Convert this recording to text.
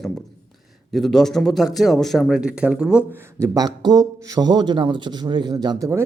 নম্বর। যেহেতু 10 নম্বর থাকছে, অবশ্যই আমরা এটি খেয়াল করব যে বাক্য সহ যেন আমাদের ছোটো সময় এখানে জানতে পারে।